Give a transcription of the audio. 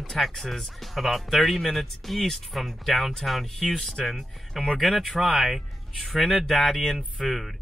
Texas, about 30 minutes east from downtown Houston, and we're gonna try Trinidadian food.